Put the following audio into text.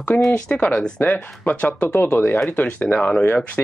認してからですね、チャット等々でやり取りしてね、予約して。